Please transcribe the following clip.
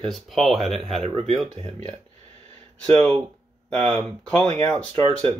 Because Paul hadn't had it revealed to him yet. So calling out starts at